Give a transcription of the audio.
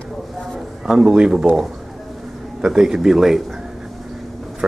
Unbelievable that they could be late.